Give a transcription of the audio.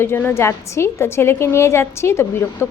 ওই জন্য যাচ্ছি। তো ছেলেকে নিয়ে যাচ্ছি, তো বিরক্ত।